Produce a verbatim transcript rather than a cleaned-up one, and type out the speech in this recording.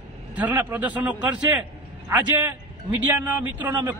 ધરણા પ્રદર્શનો કરશે. આજે મીડિયાના મિત્રોનો અમે